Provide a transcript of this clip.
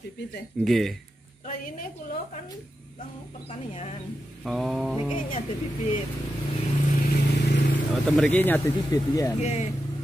Bibit teh. Nggih. Raine kula kan teng pertanian. Oh. Niki nyade bibit. Oh, ten mriki nyade bibit iki ya. Nggih.